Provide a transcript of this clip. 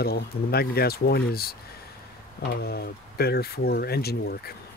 And the MagneGas 1 is better for engine work.